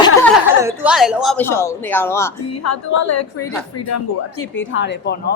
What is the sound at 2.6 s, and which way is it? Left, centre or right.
A woman's voice, left.